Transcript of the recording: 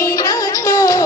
ना।